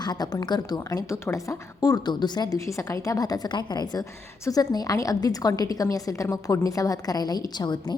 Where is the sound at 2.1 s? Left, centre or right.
Left.